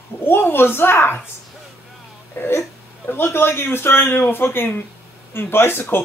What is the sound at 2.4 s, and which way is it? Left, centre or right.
Speech, left.